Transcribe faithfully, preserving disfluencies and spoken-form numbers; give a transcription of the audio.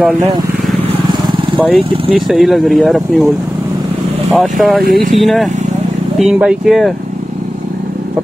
डालने हैं। भाई कितनी सही लग रही है यार अपनी बुलेट। आज का यही सीन है, तीन बाइकें है।